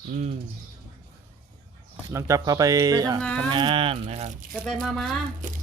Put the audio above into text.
น้องจ๊อบเขาไป ไปทำงาน ทำงานนะครับ ไปไปมามา